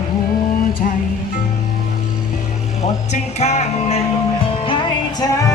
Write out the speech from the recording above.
หัวใจ หมดทั้งข้างใน ให้เธอ